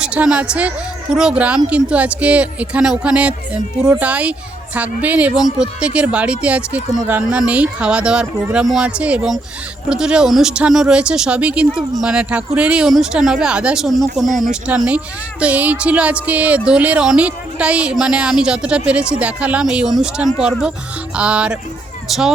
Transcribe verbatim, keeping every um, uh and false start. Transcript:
অনুষ্ঠান আছে। পুরো গ্রাম কিন্তু আজকে এখানে ওখানে পুরোটাই থাকবেন এবং প্রত্যেকের বাড়িতে আজকে কোনো রান্না নেই, খাওয়া দাওয়ার প্রোগ্রামও আছে এবং প্রতিটা অনুষ্ঠানও রয়েছে। সবই কিন্তু মানে ঠাকুরেরই অনুষ্ঠান হবে, আদার্স অন্য কোনো অনুষ্ঠান নেই। তো এই ছিল আজকে দোলের অনেকটাই, মানে আমি যতটা পেরেছি দেখালাম এই অনুষ্ঠান পর্ব। আর ছ।